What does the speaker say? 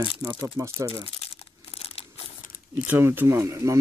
Na Topmasterze. I co my tu mamy?